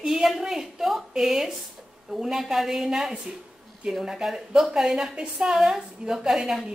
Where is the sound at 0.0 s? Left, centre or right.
Centre.